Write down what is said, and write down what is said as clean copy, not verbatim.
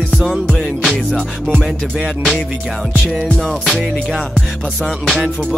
Sonnenbrillengläser. Momente werden ewiger und chillen noch seliger. Passanten rennen vorbei.